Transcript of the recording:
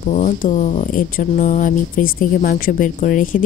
তো এর জন্য আমি ফ্রিজ থেকে মাংস বের করে রেখে।